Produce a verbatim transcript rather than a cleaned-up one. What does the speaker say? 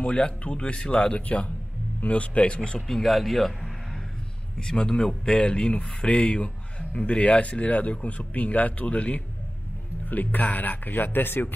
Molhar tudo esse lado aqui, ó. Nos meus pés. Começou a pingar ali, ó. Em cima do meu pé ali, no freio, embreagem, acelerador, começou a pingar tudo ali. Falei, caraca, já até sei o que.